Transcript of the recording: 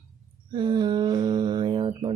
ಯಾವ್ದು.